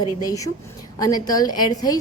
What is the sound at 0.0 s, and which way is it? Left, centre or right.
A woman's voice, centre.